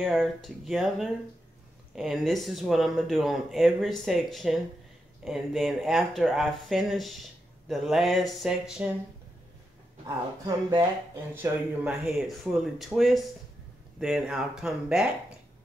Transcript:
Hair together, and this is what I'm gonna do on every section. And then after I finish the last section, I'll come back and show you my head fully twist. Then I'll come back.